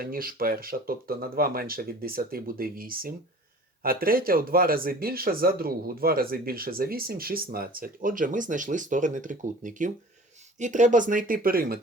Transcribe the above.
Ніж перша, тобто на 2 менше від 10 буде 8. А третя у 2 рази більша за другу, 2 рази більше за 8 – 16. Отже, ми знайшли сторони трикутників. І треба знайти периметр.